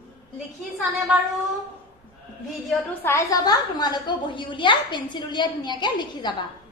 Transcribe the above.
লিখিছানে বাৰু? ভিডিঅ'টো চাই যাবা, তোমালোকেও বহি উলিয়াই, পেঞ্চিল উলিয়াই ধুনীয়াকে লিখি যাবা।